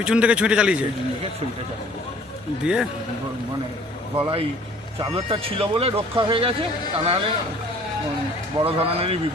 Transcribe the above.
পিছন থেকে ছুঁড়ে চালিয়েছে। দিকে ছুরিটা চালিয়ে দিয়ে মানে গলায় চাদরটা ছিল বলে রক্ষা হয়ে গেছে, তা নাহলে বড় ধরনেরই।